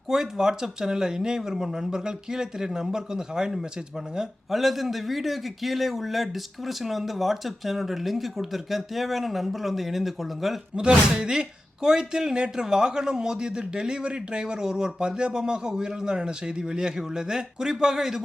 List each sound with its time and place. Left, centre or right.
0.1 s speech: centre
4.5 s a man's voice: centre
10.8 s speech: centre